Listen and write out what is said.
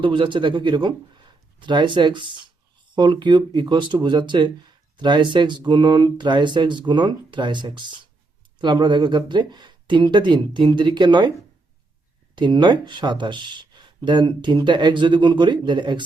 বোঝাচ্ছে দেখো কীরকম, thrice x whole cube equals to বোঝাচ্ছে থ্রাইস এক্স গুণন থ্রাইস এক্স গুণন থ্রাইস এক্স। তাহলে আমরা দেখো এক্ষেত্রে তিনটা তিন, তিন তিরিকে নয়, তিন নয় 27, দেন তিনটা এক্স যদি গুণ করি দেন এক্স।